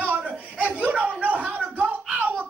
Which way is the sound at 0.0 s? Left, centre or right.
Right.